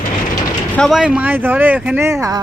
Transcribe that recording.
সবাই মাছ ধরে এখানে।